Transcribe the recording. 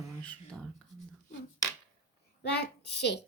Var şurada arkanda. Ben şey.